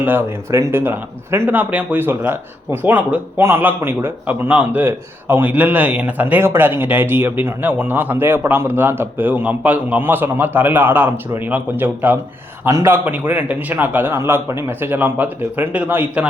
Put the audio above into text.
இல்லை, அவ என் ஃப்ரெண்டுங்கிறாங்க. ஃப்ரெண்டுனா அப்புறம் ஏன் போய் சொல்கிற? உன் ஃபோனை கொடு, ஃபோனை அன்லாக் பண்ணி கொடு அப்படின்னா வந்து அவங்க இல்லை இல்லை என்னை சந்தேகப்படாதீங்க டேடி அப்படின்னு உடனே, ஒன்று தான் சந்தேகப்படாமல் இருந்தால் தான் தப்பு, உங்கள் அம்மா சொன்ன மாதிரி தலையில் ஆட ஆரம்பிச்சிருவேன் நீங்களாம் கொஞ்சம் விட்டா, அன்லாக் பண்ணி கூட எனக்கு டென்ஷன் ஆகாதுன்னு அன்லாக் பண்ணி மெசேஜ் எல்லாம் பார்த்துட்டு ஃப்ரெண்டுக்கு தான் இத்தனை.